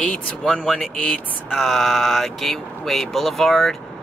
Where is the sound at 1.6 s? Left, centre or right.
Centre.